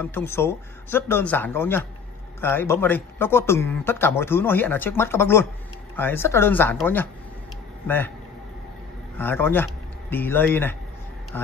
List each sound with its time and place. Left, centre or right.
0.0 s speech: centre
9.1 s speech: centre
11.3 s tick-tock: centre